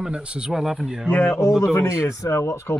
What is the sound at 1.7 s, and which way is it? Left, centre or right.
Speech, left.